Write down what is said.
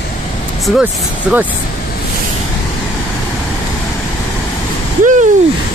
すごいっす、すごいっす。